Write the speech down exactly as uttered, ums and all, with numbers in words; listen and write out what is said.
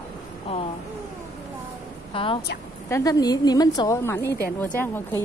哦，好，等等你你们走慢一点，我这样我可以。